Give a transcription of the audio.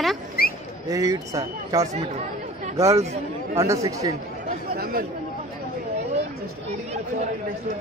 ये हीट्स है 400 metre, girls under 16।